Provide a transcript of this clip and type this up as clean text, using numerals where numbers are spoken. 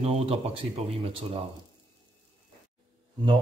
A pak si povíme, co dál. No.